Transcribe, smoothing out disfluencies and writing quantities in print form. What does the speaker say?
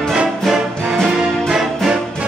(no speech)